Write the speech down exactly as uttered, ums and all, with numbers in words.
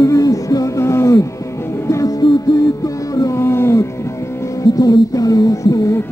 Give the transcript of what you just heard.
Vi skrattar destruktivt och rakt. Vi torkar oss på.